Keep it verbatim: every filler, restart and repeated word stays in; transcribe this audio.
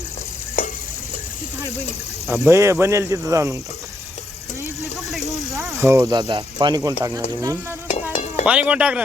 तिथं आहे बहीण. हा, भय बनेल तिथं जाणून टाक. आणि इथले कपडे घेऊन जा. हो दादा, पाणी कोण टाकणार आहे मी? जाणारच नाही तुम्हाला. पाणी कोण टाकणार?